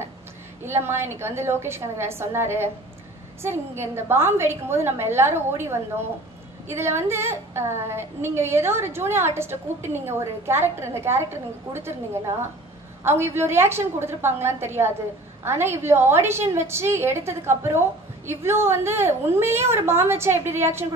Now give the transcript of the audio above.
இல்லைம்மா, எனக்கு வந்து லோகேஷ் கனகராஜ் சொன்னார் சார், இங்கே இந்த பாம்பு வெடிக்கும் போது நம்ம எல்லாரும் ஓடி வந்தோம். இதில் வந்து நீங்கள் ஏதோ ஒரு ஜூனியர் ஆர்டிஸ்ட்டை கூப்பிட்டு நீங்கள் ஒரு கேரக்டர், இந்த கேரக்டர் நீங்கள் கொடுத்துருந்தீங்கன்னா அவங்க இவ்வளோ ரியாக்ஷன் கொடுத்துருப்பாங்களான்னு தெரியாது. ஆனால் இவ்வளோ ஆடிஷன் வச்சு எடுத்ததுக்கப்புறம் இவ்வளோ வந்து உண்மையிலேயே ஒரு பாம்பு வச்சா எப்படி ரியாக்ஷன்.